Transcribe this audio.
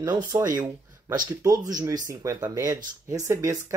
Não só eu, mas que todos os meus 50 médicos recebessem.